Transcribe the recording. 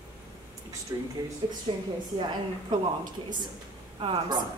Extreme case? Extreme case, yeah, and prolonged case. Yeah.